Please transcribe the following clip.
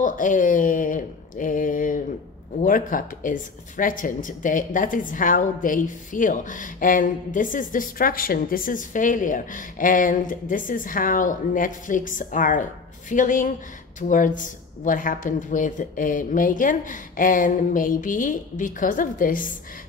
World Cup is threatened. That is how they feel. And this is destruction. This is failure. And this is how Netflix are feeling towards what happened with Meghan. And maybe because of this,